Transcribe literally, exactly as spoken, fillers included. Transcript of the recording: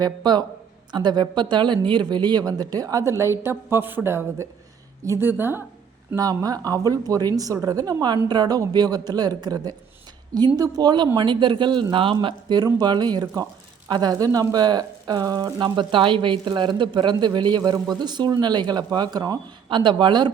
வெப்பம், அந்த வெப்பத்தால் நீர் வெளியே வந்துட்டு அது லைட்டாக பஃப்டு ஆகுது. இதுதான் நாம் அவல் பொரின்னு சொல்கிறது, நம்ம அன்றாடம் உபயோகத்தில் இருக்கிறது. இது போல் மனிதர்கள் நாம் பெரும்பாலும் இருக்கோம். அதாவது நம்ம நம்ம தாய் வயிற்றுலேருந்து பிறந்து வெளியே வரும்போது சூழ்நிலைகளை பார்க்குறோம். அந்த வளர்.